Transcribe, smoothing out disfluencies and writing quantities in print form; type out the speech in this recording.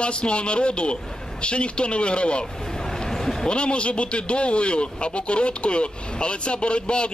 Власного народу ще ніхто не вигравав. Вона може бути довгою або короткою, але ця боротьба.